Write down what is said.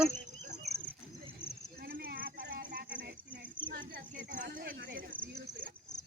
మనమే ఆ 16 దాకా నడిచి నడిచి చేతగాక వెళ్ళిపోయినాం.